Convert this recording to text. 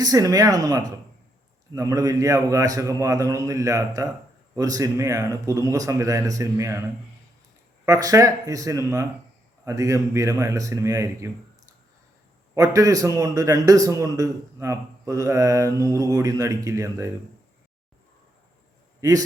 സിനിമയാണെന്ന് മാത്രം. നമ്മൾ വലിയ അവകാശവാദങ്ങളൊന്നും ഇല്ലാത്ത ഒരു സിനിമയാണ്, പുതുമുഖ സംവിധായകന്റെ സിനിമയാണ്. പക്ഷേ ഈ സിനിമ അതിഗംഭീരമായുള്ള സിനിമയായിരിക്കും. ഒറ്റ ദിവസം കൊണ്ട്, 2 ദിവസം കൊണ്ട് 40 100 കോടിയൊന്നും അടിക്കില്ല എന്തായാലും. ഈ.